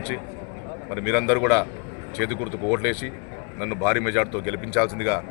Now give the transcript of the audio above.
మరి మీరందరూ కూడా చేతి గుర్తుకు ఓట్లేసి నన్ను భారీ మెజార్టీతో గెలిపించాల్సిందిగా.